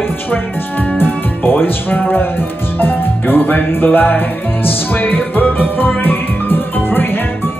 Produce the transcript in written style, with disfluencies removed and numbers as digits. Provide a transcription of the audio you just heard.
Trade, boys run right, go bend the line, sway for free, free hand.